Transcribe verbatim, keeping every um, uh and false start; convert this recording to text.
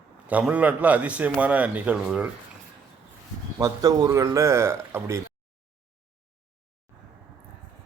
தமிழ்நாட்டில் அதிசயமான நிகழ்வுகள் மற்ற ஊர்களில் அப்படி.